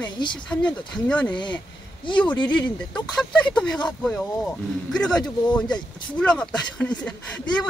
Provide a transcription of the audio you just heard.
23년도 작년에 2월 1일인데 또 갑자기 또 배가 아파요. 그래가지고 이제 죽을랑갑다. 저는 이제 네.